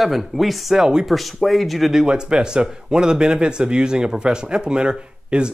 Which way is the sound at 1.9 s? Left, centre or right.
Centre.